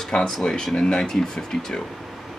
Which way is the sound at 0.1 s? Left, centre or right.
Centre.